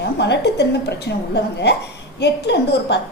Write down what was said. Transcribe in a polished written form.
மலட்டுத்தன்மை பிரச்சனை உள்ளவங்க 8லேருந்து ஒரு 10